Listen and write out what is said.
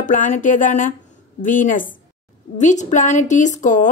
Planet ഏതാണ്? Venus. Which planet is called